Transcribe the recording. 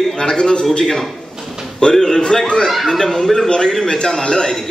നടക്കുന്നത് സൂക്ഷിക്കണം. ഒരു റിഫ്ലക്ടർ നിന്റെ മുമ്പിലും പുറകിലും വെച്ചാൽ നല്ലതായിരിക്കും.